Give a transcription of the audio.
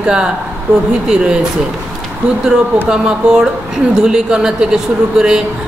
প্রভৃতি রয়েছে। ক্ষুদ্র পোকামাকড়, ধূলিকণা থেকে শুরু করে।